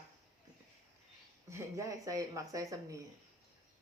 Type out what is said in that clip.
ยายใส่มักใส่ส่ำนี้